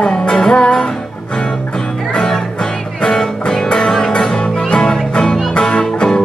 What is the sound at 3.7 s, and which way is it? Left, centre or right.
Music, left.